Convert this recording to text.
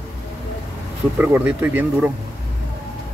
Súper gordito y bien duro.